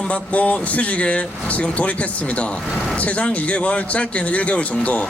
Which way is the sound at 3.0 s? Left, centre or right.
Left.